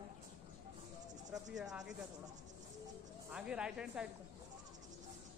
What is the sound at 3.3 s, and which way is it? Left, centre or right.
Speech, centre.